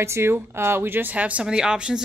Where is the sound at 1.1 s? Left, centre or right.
Centre.